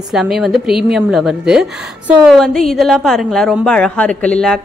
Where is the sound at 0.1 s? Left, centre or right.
Centre.